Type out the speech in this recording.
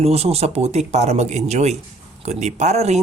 Lusong sa putik para mag-enjoy, kundi para rin